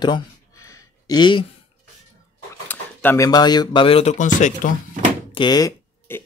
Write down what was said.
Y también va a haber otro concepto que